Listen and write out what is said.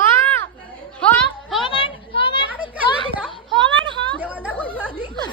हो हो म्हण, हो म्हण, हो म्हण, हो. देवाला दाखव आधी.